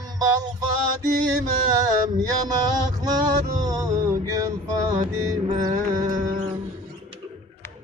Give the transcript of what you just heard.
Bal Fadimem, yanakları gül Fadimem.